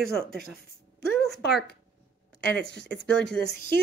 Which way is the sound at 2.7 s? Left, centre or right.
Left.